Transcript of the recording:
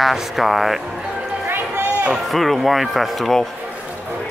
Mascot of Food and Wine Festival.